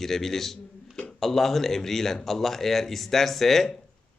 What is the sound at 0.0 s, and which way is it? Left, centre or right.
Speech, centre.